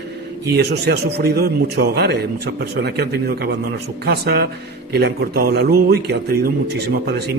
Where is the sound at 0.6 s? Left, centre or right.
Right.